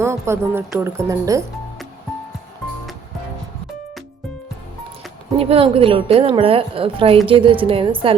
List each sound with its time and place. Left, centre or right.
0.0 s speech: centre
5.4 s a woman's voice: right